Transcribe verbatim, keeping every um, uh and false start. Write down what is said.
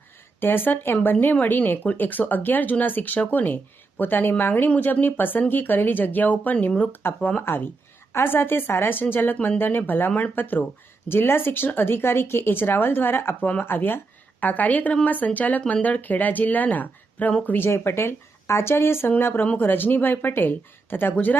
ત્રેસઠ એમ બંને મળીને કુલ એકસો અગિયાર જૂના શિક્ષકોને પોતાની માંગણી મુજબની પસંદગી કરેલી જગ્યાઓ પર નિમણૂક આપવામાં આવી. આ સાથે શાળા સંચાલક મંડળને ભલામણ પત્રો જિલ્લા શિક્ષણ અધિકારી કે એચ રાવલ દ્વારા આપવામાં આવ્યા. આ કાર્યક્રમમાં સંચાલક મંડળ ખેડા જિલ્લાના પ્રમુખ વિજય પટેલ, આચાર્ય સંઘના પ્રમુખ રજનીભાઈ પટેલ તથા ગુજરાત.